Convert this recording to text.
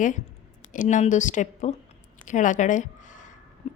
ಇನ್ನೊಂದು ಸ್ಟೆಪ್ಪು ಕೆಳಗಡೆ.